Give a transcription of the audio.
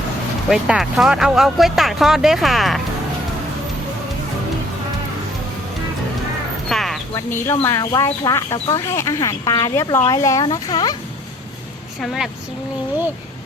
กล้วยตากทอดเอากล้วยตากทอดด้วยค่ะ ค่ะ วันนี้เรามาไหว้พระแล้วก็ให้อาหารปลาเรียบร้อยแล้วนะคะ สำหรับคลิปนี้